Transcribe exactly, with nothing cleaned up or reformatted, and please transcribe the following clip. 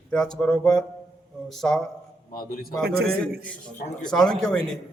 त्याचबरोबर अ, सा माधुरी माधुरी साळुंके वहिनी.